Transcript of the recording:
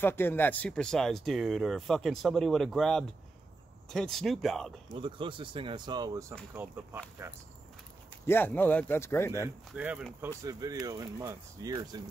Fucking that supersized dude, or fucking somebody would have grabbed Snoop Dogg. Well, the closest thing I saw was something called the Potcast. Yeah, no, that's great, man. They haven't posted a video in months, years and